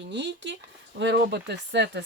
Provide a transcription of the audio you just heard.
Лінійки, ви робите все те.